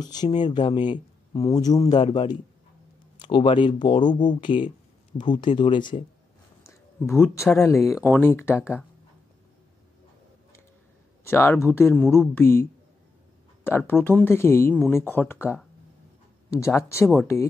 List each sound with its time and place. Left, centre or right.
0.0 s speech: centre
7.1 s speech: centre
11.2 s speech: centre
13.7 s speech: centre
16.5 s speech: centre